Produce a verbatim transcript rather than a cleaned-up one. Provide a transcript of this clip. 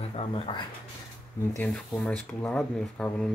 A, a Nintendo ficou mais pro lado, né? Ficava no